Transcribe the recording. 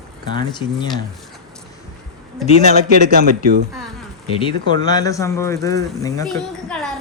കാണിച്ചിങ്ങ ഇതിന്ന് ഇളക്കിയെടുക്കാൻ പറ്റുമോ? എടി, ഇത് കൊള്ളാലോ സംഭവം. ഇത് നിങ്ങൾക്ക്.